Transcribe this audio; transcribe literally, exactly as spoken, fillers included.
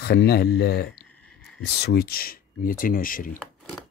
دخلناه لل switch ميتين وعشرين.